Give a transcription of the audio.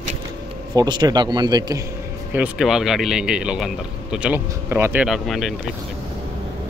Photo state document देख के फिर उसके बाद गाड़ी लेंगे ये लोग अंदर। तो चलो करवाते हैं डॉक्यूमेंट एंट्री।